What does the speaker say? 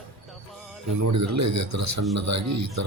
ನೀವು ನೋಡಿದ್ರಲ್ಲ, ಇದೇ ಥರ ಸಣ್ಣದಾಗಿ ಈ ಥರ.